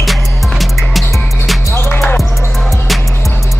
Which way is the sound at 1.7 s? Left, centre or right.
Left.